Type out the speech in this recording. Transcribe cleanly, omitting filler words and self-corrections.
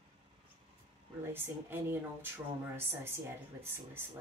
Releasing any and all trauma associated with salicylate.